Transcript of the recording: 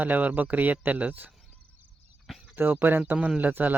झाल्यावर बकरी येतेलच. तोपर्यंत म्हणलं चला.